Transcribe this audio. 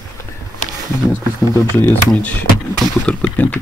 W związku z tym dobrze jest mieć komputer podpięty.